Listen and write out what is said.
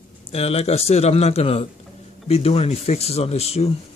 And like I said, I'm not gonna be doing any fixes on this shoe.